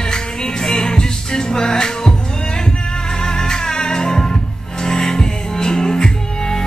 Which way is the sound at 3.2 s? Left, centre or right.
Left.